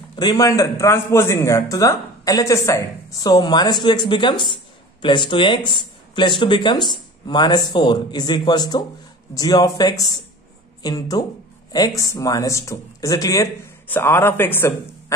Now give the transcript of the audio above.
Remainder transposing to the LHS side. So minus 2x becomes plus 2x, plus 2 becomes minus 4 is equals to g of x into x minus 2. Is it clear? So r of x.